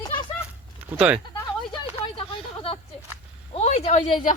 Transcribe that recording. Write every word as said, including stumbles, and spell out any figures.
কোথায়? ওই যে ওই যে ওই দেখো, ওই দেখো যাচ্ছে, ওই যে ওই যে ওই যে।